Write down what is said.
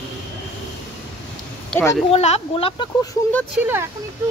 এটা গোলাপ, গোলাপটা খুব সুন্দর ছিল, এখন একটু।